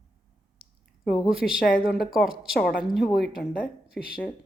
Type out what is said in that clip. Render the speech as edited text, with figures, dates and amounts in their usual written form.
Rohu fish ആയതുകൊണ്ട് കുറച്ച് ഉടഞ്ഞു പോയിട്ടുണ്ട് ഫിഷ്.